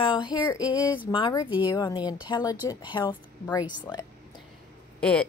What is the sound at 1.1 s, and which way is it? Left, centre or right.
A woman's voice, left.